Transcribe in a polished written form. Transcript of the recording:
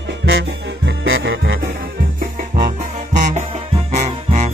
(no speech)